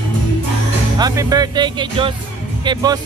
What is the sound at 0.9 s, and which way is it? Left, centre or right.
Speech, centre.